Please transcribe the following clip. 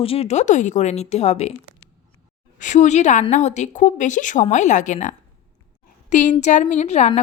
সুজির ডো তৈরি করে নিতে হবে। সুজি রান্না হতে খুব বেশি সময় লাগে না, 3-4 মিনিট রান্না।